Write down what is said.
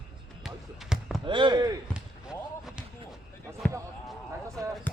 나이스. 에이. 와, 헤딩 잘 쳤어요.